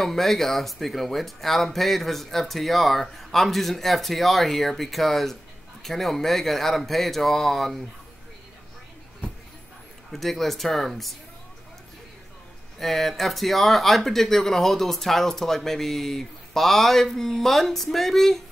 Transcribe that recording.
Omega, speaking of which, Adam Page versus FTR. I'm choosing FTR here because Kenny Omega and Adam Page are on ridiculous terms. And FTR, I predict they were going to hold those titles to like maybe 5 months, maybe?